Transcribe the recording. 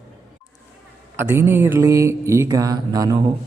ಅದೇನೇ ಇರಲಿ, ಈಗ ನಾನು.